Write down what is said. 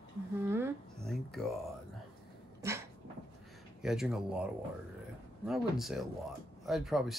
Mm-hmm. Thank God. Yeah, I drink a lot of water today. I wouldn't say a lot. I'd probably